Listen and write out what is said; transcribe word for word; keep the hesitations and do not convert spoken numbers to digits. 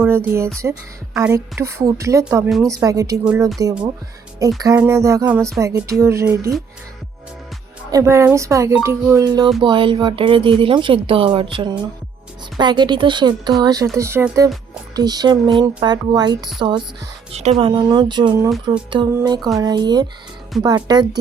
করে দিয়েছে। আর একটু ফুটলে তবে আমি স্প্যাগেটিগুলো দেবো। এখানে দেখো, আমার স্প্যাগেটিও রেডি। এবার আমি স্প্যাগেটিগুলো বয়েল ওয়াটারে দিয়ে দিলাম সেদ্ধ হওয়ার জন্য। স্প্যাগেটি তো সেদ্ধ হওয়ার সাথে সাথে ডিশের main part white sauce, সেটা বানানোর জন্য প্রথমে কড়াইয়ে বাটার।